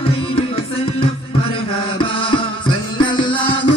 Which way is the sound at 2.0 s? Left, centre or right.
Centre.